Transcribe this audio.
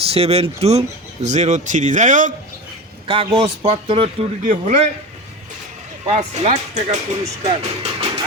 7203। যাই হোক, কাগজপত্র ত্রুটি হলে 5 লাখ টাকা পুরস্কার।